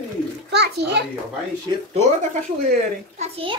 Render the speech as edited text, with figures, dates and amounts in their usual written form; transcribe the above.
Pode ir. Aí, ó, vai encher toda a cachoeira, hein? Pode ir.